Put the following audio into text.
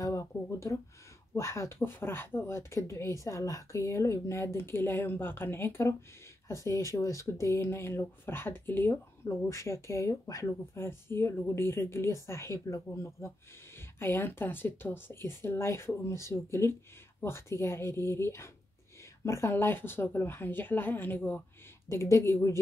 Daawa kuugu daro, waxaad ku faraxdo oo aad ka duceysa Allah ka yeelo. Ibni aadanka Ilaahay unbaa qancin karo, hase yeeshee waa isku dayeynaa in lagu farxad geliyo, lagu sheekeeyo, wax lagu fahansiiyo, lagu dhiirageliyo, saaxiib lagu noqdo. Ayaantan si toosa iyo si live uma soo gelin, waqtigaa ciriiri ah. Markaan live usoo galo waxaan jeclahay anigoo degdeg igu.